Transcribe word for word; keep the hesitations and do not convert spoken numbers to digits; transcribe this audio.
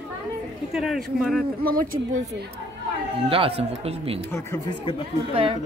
Uite Rareș cum arată. Mamă, ce bun sunt. Da, sunt făcuți bine. Super.